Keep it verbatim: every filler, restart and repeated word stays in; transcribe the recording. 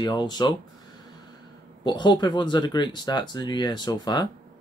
also. But hope everyone's had a great start to the new year so far.